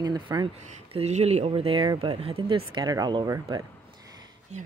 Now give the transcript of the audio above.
In the front, because usually over there, but I think they're scattered all over. But yeah.